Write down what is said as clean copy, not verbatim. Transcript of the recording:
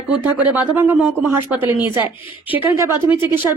উদ্ধার করে মাথাভাঙ্গা মহকুমা হাসপাতালে নিয়ে যায়। সেখানকার প্রাথমিক চিকিৎসার।